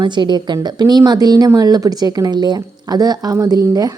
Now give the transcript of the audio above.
ചെടിയൊക്കെ ഉണ്ട്. പിന്നെ ഈ മതിലിന്റെ മുകളിൽ പിടിച്ചേക്കണില്ലേ, അത് ആ മതിലിന്റെ